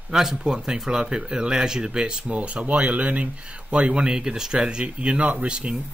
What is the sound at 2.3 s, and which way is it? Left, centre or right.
Speech, right.